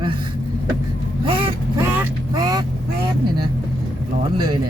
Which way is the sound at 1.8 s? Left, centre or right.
Centre.